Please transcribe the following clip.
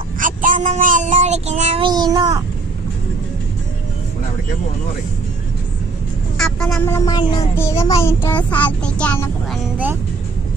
അച്ഛൻ വെള്ളം ഒഴിക്കാൻ വീണു. അപ്പൊ നമ്മൾ മണ്ണുത്തിയിൽ പറഞ്ഞിട്ടുള്ള സ്ഥലത്തേക്കാണ് പോകുന്നത്.